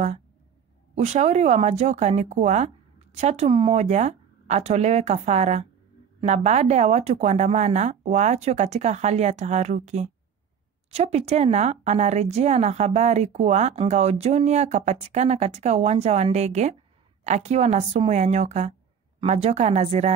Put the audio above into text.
Ushauri wa Majoka ni kuwa chatu mmoja atolewe kafara na baada ya watu kuandamana waachwe katika hali ya taharuki. Chopi tena anarejea na habari kuwa Ngao Junior kapatikana katika uwanja wa ndege akiwa na sumu ya nyoka. Majoka anazirai.